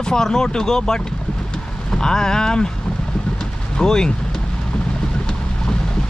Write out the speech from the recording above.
For no to go, but I am going.